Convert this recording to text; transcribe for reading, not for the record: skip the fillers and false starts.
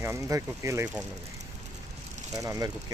అందరికి ఒకే లైఫ్ ఉండదు, కానీ అందరికి ఒకే.